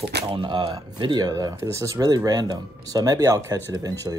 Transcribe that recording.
on video though, because this is really random. So maybe I'll catch it eventually.